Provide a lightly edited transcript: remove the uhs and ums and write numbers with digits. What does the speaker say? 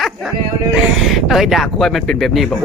เร็วๆ เร็วๆ เอ้ย ด่าควายมันเป็นแบบนี้บ่